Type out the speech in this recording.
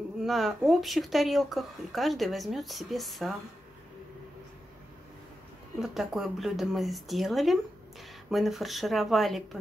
На общих тарелках, и каждый возьмет себе сам. Вот такое блюдо мы сделали. Мы нафаршировали.